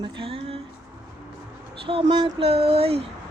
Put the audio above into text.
นะคะ ชอบมากเลย